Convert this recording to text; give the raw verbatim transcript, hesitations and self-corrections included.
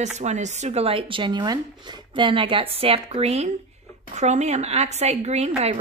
This one is Sugilite Genuine. Then I got Sap Green, Chromium Oxide Green by